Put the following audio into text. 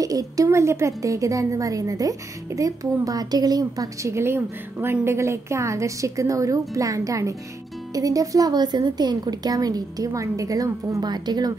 ഏറ്റവും വലിയ പ്രത്യേകത എന്ന് പറയുന്നത് ഇത് പൂമ്പാറ്റകളെയും പക്ഷികളെയും വണ്ടുകളെയൊക്കെ ആകർഷിക്കുന്ന ഒരു പ്ലാന്റാണ്. ഇതിന്റെ ഫ്ലവേഴ്സിൽ നിന്ന് തേൻ കുടിക്കാൻ വേണ്ടിയിട്ട് വണ്ടുകളും പൂമ്പാറ്റകളും